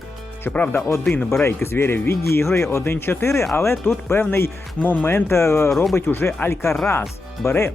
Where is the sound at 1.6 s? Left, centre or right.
Left.